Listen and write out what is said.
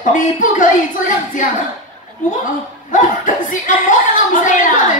你不可以这样讲。有无？但是阿嬷敢若毋是按呢款的。